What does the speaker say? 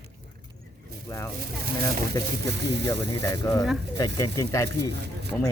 ถูกแล้วไม่นั้นผมจะคิดกับพี่เยอะกว่านี้แต่ก็แต่เกรงใจพี่ผม